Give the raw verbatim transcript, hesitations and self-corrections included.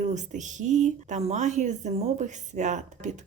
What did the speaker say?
Стихії та магію зимових свят під.